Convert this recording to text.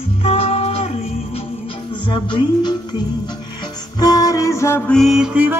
Старый, забытый, старый, забытый.